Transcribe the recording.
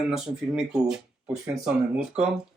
Naszym filmiku poświęconym łódkom.